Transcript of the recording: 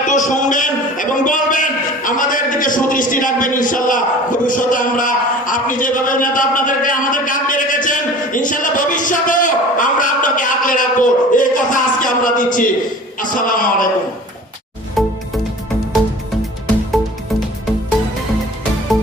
একটু শুনবেন এবং বলবেন, আমাদের দিকে সুদৃষ্টি রাখবেন। ইনশাল্লাহ ভবিষ্যতে আমরা, আপনি যেভাবে নেতা আপনাদেরকে আমাদেরকে আগলে রেখেছেন, ইনশাল্লাহ ভবিষ্যতেও আমরা আপনাকে আগলে রাখবো। এই কথা আজকে আমরা দিচ্ছি। আসসালামু আলাইকুম।